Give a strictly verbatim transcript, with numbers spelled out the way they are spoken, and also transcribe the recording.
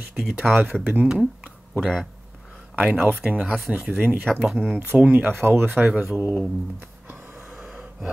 Digital verbinden oder ein Ausgänge hast du nicht gesehen. Ich habe noch einen Sony A V Receiver, so.